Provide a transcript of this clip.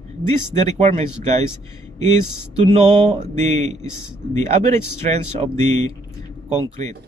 This the requirements, guys, is to know the average strength of the concrete.